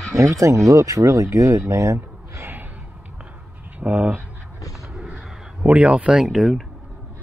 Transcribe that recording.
Everything looks really good, man. What do y'all think, dude?